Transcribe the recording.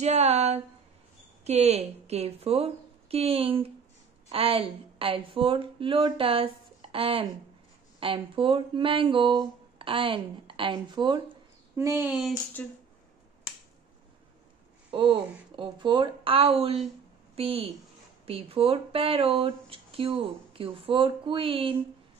Jug. K, K for king. L, L for lotus. M, M for mango. N, N for nest. O, O for owl. P, P for parrot. Q, Q for queen.